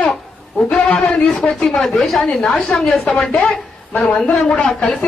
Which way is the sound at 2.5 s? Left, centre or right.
Left.